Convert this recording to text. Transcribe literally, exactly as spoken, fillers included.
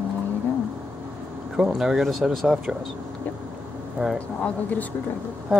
There you go. Cool, now we got a set of soft jaws. Yep. Alright. So I'll go get a screwdriver.